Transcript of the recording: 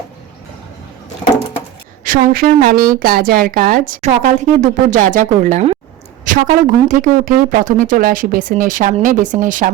সংসার মানেই কাজ আর কাজ। সকাল থেকে দুপুর যা যা করলাম। সকালে ঘুম থেকে উঠে প্রথমে চলে আসি বেসিনের সামনে। বেসিনের সামনে।